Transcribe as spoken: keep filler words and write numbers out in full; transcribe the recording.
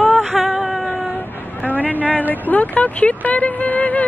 Oh, I wanna know, like, look how cute that is.